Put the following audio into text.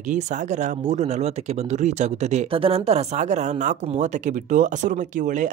ಸಾಗರ 3:40ಕ್ಕೆ ಬಂದು ರೀಚ್ ಆಗುತ್ತದೆ. ತದನಂತರ ಸಾಗರ 4:30ಕ್ಕೆ ಬಿಟ್ಟು ಹಸುರುಮಕ್ಕಿ ಹೊಳೆ.